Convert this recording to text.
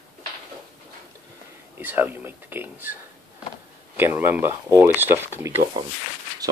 Is how you make the gains. Again, remember, all this stuff can be got on.